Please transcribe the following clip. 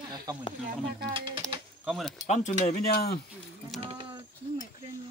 Kam chun ne biniang.